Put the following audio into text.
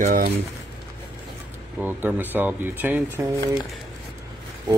Little Thermacell butane tank.